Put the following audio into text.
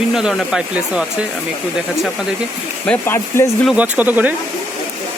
বিভিন্ন ধরনের পাইপ লেসও আছে, আমি একটু দেখাচ্ছি আপনাদেরকে। ভাই, পাইপ লেসগুলো গজ কত করে?